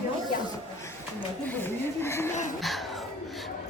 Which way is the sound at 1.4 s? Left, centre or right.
Centre.